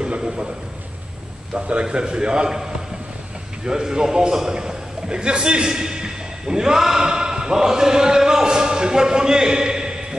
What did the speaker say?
Comme la contre-attaque. Tarte à la crème générale, je dirai ce que j'en pense après. Exercice. On y va. On va partir en alternance. C'est toi le premier.